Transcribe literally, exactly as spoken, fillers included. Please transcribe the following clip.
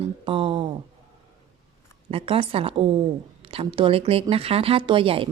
ปอ แล้วก็สระอูทำตัวเล็กๆนะคะ ถ้าตัวใหญ่